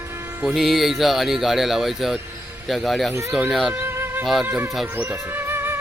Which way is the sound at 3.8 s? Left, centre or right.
Right.